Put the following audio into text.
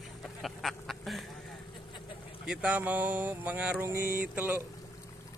Kita mau mengarungi Teluk.